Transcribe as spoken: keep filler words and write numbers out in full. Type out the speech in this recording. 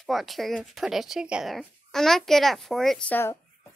Watch her put it together. I'm not good at fort, so.